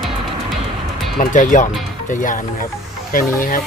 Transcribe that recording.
มันจะหย่อนจะยานครับแค่นี้ครับ